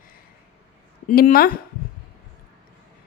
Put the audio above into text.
ನಿಮ್ಮ.